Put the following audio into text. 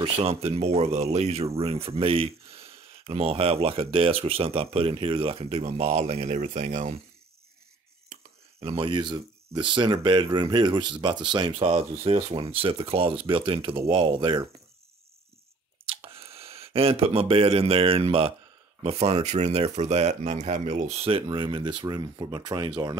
Or something more of a leisure room for me. And I'm going to have like a desk or something I put in here that I can do my modeling and everything on. And I'm going to use the center bedroom here, which is about the same size as this one, except the closet's built into the wall there. And put my bed in there and my furniture in there for that. And I can have me a little sitting room in this room where my trains are.